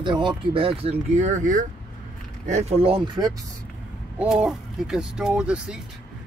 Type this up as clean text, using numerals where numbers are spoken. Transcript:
The hockey bags and gear here, and for long trips, or you can stow the seat.